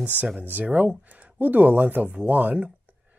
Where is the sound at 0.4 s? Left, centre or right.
Right.